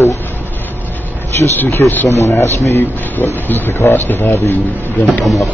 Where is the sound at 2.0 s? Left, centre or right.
Left.